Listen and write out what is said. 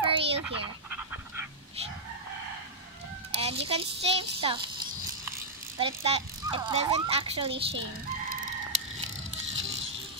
For real here. And you can shave stuff. But it doesn't actually shave.